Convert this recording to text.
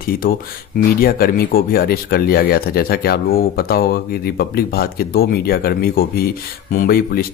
थी तो मीडिया कर्मी को भी अरेस्ट कर लिया गया था। जैसा कि आप लोगों को पता होगा कि रिपब्लिक भारत के दो मीडिया कर्मी को भी मुंबई पुलिस।